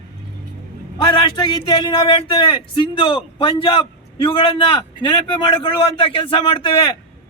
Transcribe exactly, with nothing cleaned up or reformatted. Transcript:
ಆ ರಾಷ್ಟ್ರಗೀತೆಯಲ್ಲಿ ನಾವು ಹೇಳ್ತೇವೆ, ಸಿಂಧು, ಪಂಜಾಬ್ ಇವುಗಳನ್ನ ನೆನಪು ಮಾಡಿಕೊಳ್ಳುವಂತ ಕೆಲಸ ಮಾಡ್ತೇವೆ.